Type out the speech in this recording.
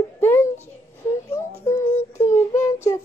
Revenge. Revenge.